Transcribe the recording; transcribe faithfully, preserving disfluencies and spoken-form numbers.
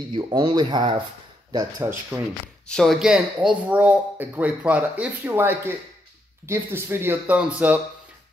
You only have that touch screen. So again, overall, a great product. If you like it, give this video a thumbs up.